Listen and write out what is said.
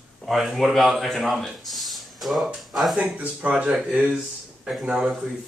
All right, and what about economics? Well, I think this project is economically